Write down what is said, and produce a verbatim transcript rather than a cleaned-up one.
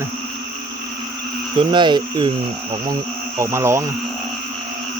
จนได้อึ่งออกมาออกมาร้อง